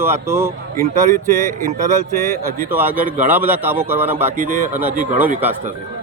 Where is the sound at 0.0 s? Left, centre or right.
Centre.